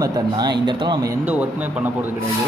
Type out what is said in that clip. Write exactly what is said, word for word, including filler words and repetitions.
மெத்தட்னா இந்த இடத்துல நம்ம எந்த ஒர்க்குமே பண்ண போகிறது கிடையாது.